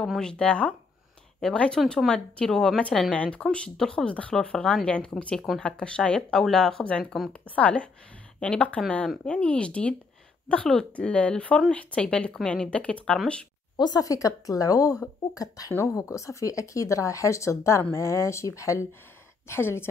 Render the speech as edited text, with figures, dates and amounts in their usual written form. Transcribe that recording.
موجداها. بغيتو نتوما ديروه مثلا ما عندكمش، شدوا الخبز دخلوه الفران اللي عندكم تيكون هكا شايط، اولا الخبز عندكم صالح يعني باقي ما يعني جديد، دخلوا الفرن حتى يبان لكم يعني بدا كيتقرمش وصافي كتطلعوه وكطحنوه وصافي. أكيد راه حاجة الدار ماشي بحال الحاجة اللي.